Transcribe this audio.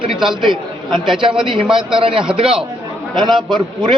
तरी चालते आणि त्याच्यामध्ये हिमायतनगर आणि हदगाव यांना भरपुरे.